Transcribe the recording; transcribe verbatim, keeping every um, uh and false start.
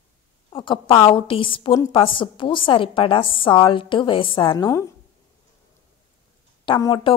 ఒక పావు tea spoon పసుపు, సరిపడా సాల్ట్ వేసాను. టమోటో.